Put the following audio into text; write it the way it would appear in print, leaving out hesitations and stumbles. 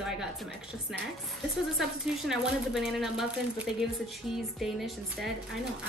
So I got some extra snacks. This was a substitution. I wanted the banana nut muffins, but they gave us a cheese Danish instead. I know.